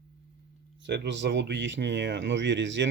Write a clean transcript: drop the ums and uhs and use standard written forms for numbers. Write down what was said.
Це йдуть з заводу їхні нові резини.